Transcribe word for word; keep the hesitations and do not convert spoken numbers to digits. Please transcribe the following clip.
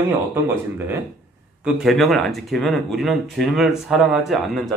어떤 것인데 그 계명을 안 지키면 우리는 주님을 사랑하지 않는 자.